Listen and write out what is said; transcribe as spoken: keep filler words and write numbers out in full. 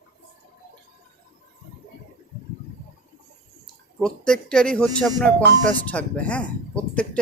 প্রত্যেকটারই হচ্ছে আপনার কন্ট্রাস্ট থাকবে। হ্যাঁ, প্রত্যেকটা।